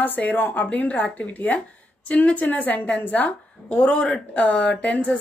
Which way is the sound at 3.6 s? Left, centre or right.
Left.